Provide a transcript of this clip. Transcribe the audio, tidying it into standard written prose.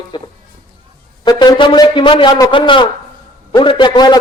तर त्यांच्यामुळे किमान या लोकांना बुड टेकवायला.